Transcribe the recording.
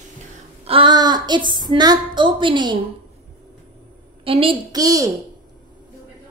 It's not opening. I need key.